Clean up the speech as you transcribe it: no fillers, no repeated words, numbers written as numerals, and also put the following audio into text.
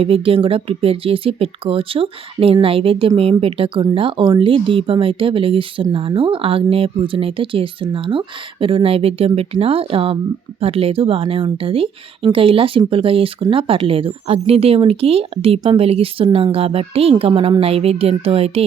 నైవేద్యం కూడా ప్రిపేర్ చేసి పెట్టుకోవచ్చు. నేను నైవేద్యం ఏం పెట్టకుండా ఓన్లీ దీపం అయితే వెలిగిస్తున్నాను. ఆగ్నేయ పూజనైతే చేస్తున్నాను. మీరు నైవేద్యం పెట్టినా పర్లేదు, బాగానే ఉంటుంది. ఇంకా ఇలా సింపుల్గా చేసుకున్నా పర్లేదు. అగ్నిదేవునికి దీపం వెలిగిస్తున్నాం కాబట్టి ఇంకా మనం నైవేద్యంతో అయితే.